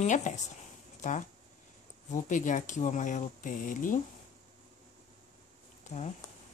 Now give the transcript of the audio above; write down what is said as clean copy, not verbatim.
Minha peça, tá? Vou pegar aqui o amarelo pele, tá?